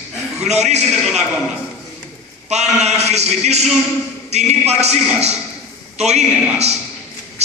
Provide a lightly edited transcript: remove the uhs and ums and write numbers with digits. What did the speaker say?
Γνωρίζετε τον αγώνα. Πάνε να αμφισβητήσουν την ύπαρξή μας, το είναι μας.